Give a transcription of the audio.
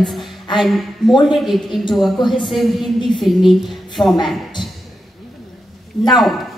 And molded it into a cohesive Hindi filmy format. Now,